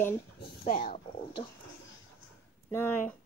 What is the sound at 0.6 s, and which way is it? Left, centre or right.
Speech, left.